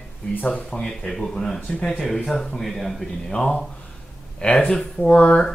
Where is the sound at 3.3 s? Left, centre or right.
Centre.